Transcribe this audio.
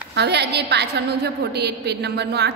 હવે આજે પાછળનું છે 48 પેજ નંબરનું આ.